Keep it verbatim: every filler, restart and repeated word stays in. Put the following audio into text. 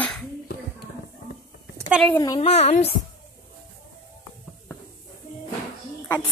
It's better than my mom's. That's